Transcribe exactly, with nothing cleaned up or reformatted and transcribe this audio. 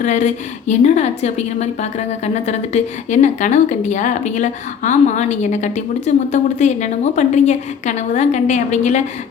என்னடா ஆச்சு அப்படிங்கிற மாதிரி பார்க்குறாங்க. கண்ணை திறந்துட்டு, என்ன கனவு கண்டியா அப்படிங்கல. ஆமாம், நீங்கள் என்னை கட்டி பிடிச்சி முத்தம் கொடுத்து என்னென்னமோ பண்ணுறீங்க, கனவு தான் கண்டேன் அப்படிங்கல.